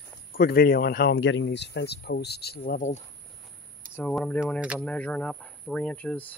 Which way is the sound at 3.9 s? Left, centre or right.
Centre.